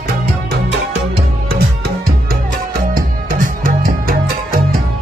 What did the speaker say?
(no speech)